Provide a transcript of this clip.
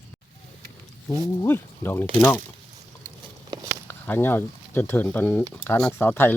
อุ้ยดอกนี้พี่น้อง ขายาวจนเถินตอนขานางสาวไทย